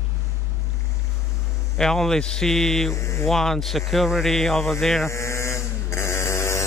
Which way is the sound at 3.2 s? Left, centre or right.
Centre.